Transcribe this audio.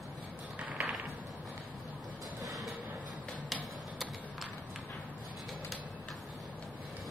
(no speech)